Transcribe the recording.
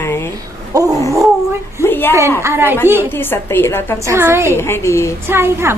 โอ้โห ไม่ยาก เป็นอะไรที่ แต่มันอยู่ที่สติเราต้องตั้งสติให้ดี ใช่ค่ะ